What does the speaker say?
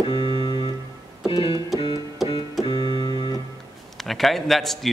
Okay, that's you